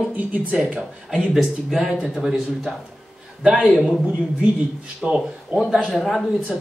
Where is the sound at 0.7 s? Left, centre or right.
Right.